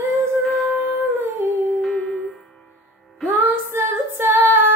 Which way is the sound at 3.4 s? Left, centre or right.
Right.